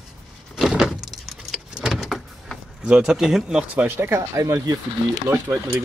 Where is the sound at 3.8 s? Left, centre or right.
Right.